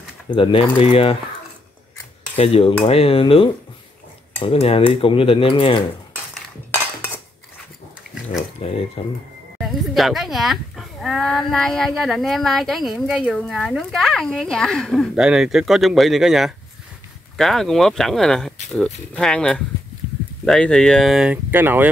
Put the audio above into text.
Gia đình em đi ra vườn phải nướng. Rồi cả nhà đi cùng gia đình em nha. Rồi đây sắm. Xin chào cả nhà. Hôm nay gia đình em trải nghiệm ra vườn nướng cá ăn nghe nhà. Đây này có chuẩn bị này cả nhà. Cá cũng ốp sẵn rồi nè, than nè. Đây thì cái nồi.